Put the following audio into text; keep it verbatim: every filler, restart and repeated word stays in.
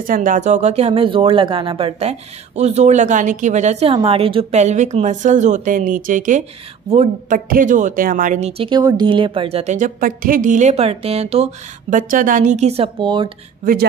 से अंदाज़ा होगा कि हमें ज़ोर लगाना पड़ता है। उस ज़ोर लगाने की वजह से हमारे जो पेल्विक मसल्स होते हैं नीचे के, वो पट्ठे जो होते हैं हमारे नीचे के, वो ढीले पड़ जाते हैं। जब पट्ठे ढीले पड़ते हैं तो बच्चादानी की सपोर्ट।